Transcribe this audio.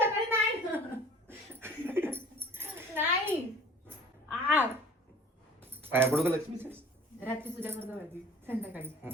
सकाळी नाही नाही आ. पाया पडू का लक्ष्मी? रात्री पूजा करतो माझी संध्याकाळी.